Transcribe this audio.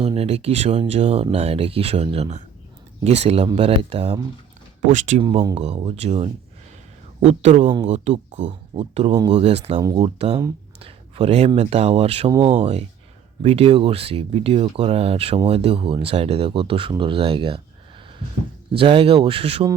এটা কিশোরগঞ্জ না, এটা কিশোরগঞ্জ না। গেছিলাম বেড়াইতাম পশ্চিমবঙ্গ, বুঝুন, উত্তরবঙ্গ তুক্কু, উত্তরবঙ্গ গেছিলাম ঘুরতাম। পরে হেমেতা আওয়ার সময় ভিডিও করছি। ভিডিও করার সময় দেখুন সাইডে কত সুন্দর জায়গা, জায়গা অবশ্য সুন্দর।